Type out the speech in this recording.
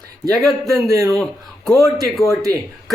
ಜಗತ್ತೆಂದೇನು? ಕೋಟಿ ಕೋಟಿ.